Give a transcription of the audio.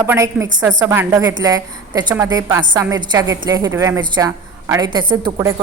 आपण एक मिक्सरचं भांडं घेतलं आहे, त्याच्यामध्ये 5-6 मिरच्या घेतल्या, हिरव्या मिरच्या, आणि त्याचे तुकडे.